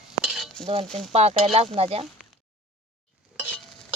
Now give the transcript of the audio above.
2-3 पाकळ्या लसणाच्या.